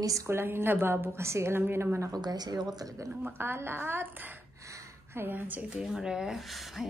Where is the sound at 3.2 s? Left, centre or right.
Right.